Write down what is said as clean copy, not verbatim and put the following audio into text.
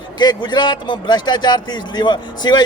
કે ગુજરાતમાં ભ્રષ્ટાચારથી સિવાય.